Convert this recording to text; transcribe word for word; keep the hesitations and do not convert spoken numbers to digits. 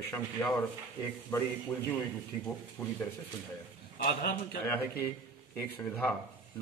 परिश्रम किया और एक बड़ी उलझी हुई गुत्थी को पूरी तरह से सुलझाया। आधार में क्या आया है कि एक सुविधा।